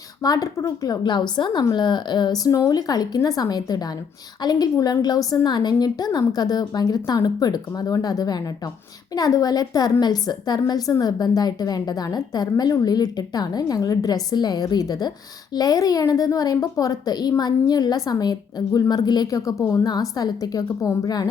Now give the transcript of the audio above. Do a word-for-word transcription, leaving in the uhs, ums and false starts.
Water proof gloves നമ്മൾ സ്നോയിൽ കളിക്കുന്ന സമയത്ത് ഇടാനും, അല്ലെങ്കിൽ വുളൻ ഗ്ലൗസ് നനഞ്ഞിട്ട് നമുക്കത് ഭയങ്കര തണുപ്പെടുക്കും, അതുകൊണ്ട് അത് വേണം കേട്ടോ. പിന്നെ അതുപോലെ തെർമൽസ്, തെർമൽസ് നിർബന്ധമായിട്ട് വേണ്ടതാണ്. തെർമൽ ഉള്ളിലിട്ടിട്ടാണ് ഞങ്ങൾ ഡ്രസ്സ് ലെയർ ചെയ്തത്. ലെയർ ചെയ്യണതെന്ന് പറയുമ്പോൾ പുറത്ത് ഈ മഞ്ഞുള്ള സമയത്ത് ഗുൽമർഗിലേക്കൊക്കെ പോകുന്ന ആ സ്ഥലത്തേക്കൊക്കെ പോകുമ്പോഴാണ്.